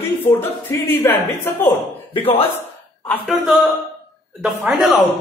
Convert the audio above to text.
For the 3D bandwidth support, because after the final output.